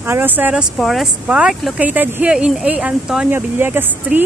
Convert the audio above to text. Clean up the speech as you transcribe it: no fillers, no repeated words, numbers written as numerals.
Arroceros Forest Park, located here in A. Antonio Villegas Street.